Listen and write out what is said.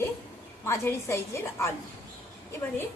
মাঝারি সাইজের আলু। এবারে।